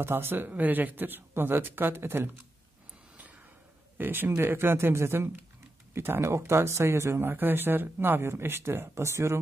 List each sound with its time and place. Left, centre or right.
0.0 s speech: right
4.0 s speech: right